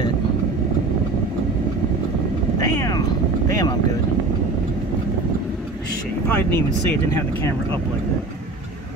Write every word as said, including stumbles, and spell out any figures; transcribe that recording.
Damn. Damn, I'm good. Shit, you probably didn't even see it. Didn't have the camera up like that.